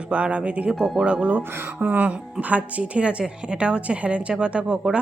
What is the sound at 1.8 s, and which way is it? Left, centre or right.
A woman's voice, right.